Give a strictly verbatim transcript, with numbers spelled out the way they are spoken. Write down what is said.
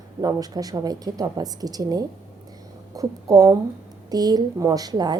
নমস্কার সবাইকে, তপাস কিচেনে খুব কম তেল মশলায়।